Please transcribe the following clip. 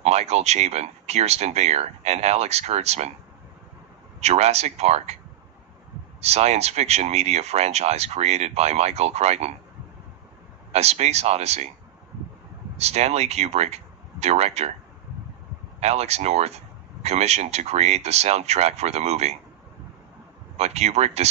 Michael Chabon, Kirsten Beyer, and Alex Kurtzman. Jurassic Park. Science fiction media franchise created by Michael Crichton. A Space Odyssey. Stanley Kubrick, director. Alex North, commissioned to create the soundtrack for the movie. But Kubrick